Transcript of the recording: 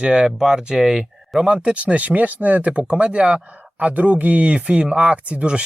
Bardziej romantyczny, śmieszny, typu komedia, a drugi film akcji, dużo.